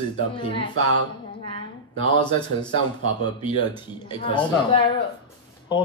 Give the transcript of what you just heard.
的平方，然后再乘上 probability x。 Hold on. Square root。